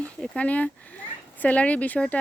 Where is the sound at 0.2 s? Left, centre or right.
Left.